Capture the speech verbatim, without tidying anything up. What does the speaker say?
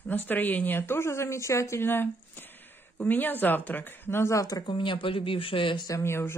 Настроение тоже замечательное. У меня завтрак. На завтрак у меня полюбившаяся мне уже.